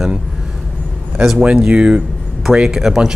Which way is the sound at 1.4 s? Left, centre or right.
Right.